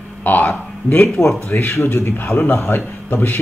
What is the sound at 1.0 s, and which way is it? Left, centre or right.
A man's voice, left.